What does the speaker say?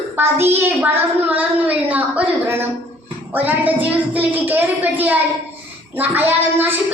പതിയെ വളർന്നു വളർന്നു വരുന്ന ഒരു വ്രണം ഒരാളുടെ ജീവിതത്തിലേക്ക് കയറിപ്പറ്റിയാൽ അയാളെ നശിപ്പിച്ചു.